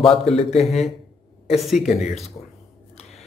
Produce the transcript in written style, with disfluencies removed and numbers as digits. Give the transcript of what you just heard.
बात कर लेते हैं एससी कैंडिडेट्स को।